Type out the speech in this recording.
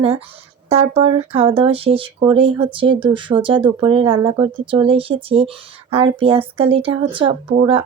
না। তারপর খাওয়া দাওয়া শেষ করেই হচ্ছে সোজা দুপুরে রান্না করতে চলে এসেছি। আর পেঁয়াজকালিটা হচ্ছে পুরা।